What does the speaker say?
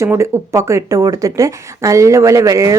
കൂടി ഉപ്പൊക്കെ ഇട്ട് കൊടുത്തിട്ട് നല്ലപോലെ വെള്ളം.